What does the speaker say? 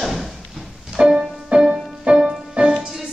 Two.